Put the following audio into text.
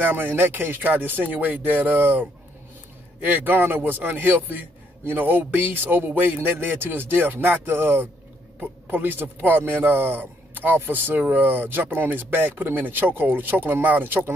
In that case, tried to insinuate that Eric Garner was unhealthy, you know, obese, overweight, and that led to his death. Not the police department officer jumping on his back, put him in a chokehold, choking him out and choking.